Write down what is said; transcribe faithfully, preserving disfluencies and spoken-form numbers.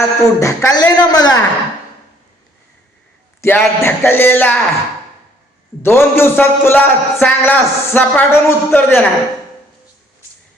तू ढकलले ना मला, त्या ढकललेला दोन दिवसात तुला चांगला सपाटून उत्तर देणार.